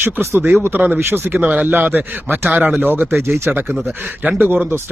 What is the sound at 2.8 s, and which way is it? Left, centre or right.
Speech, right.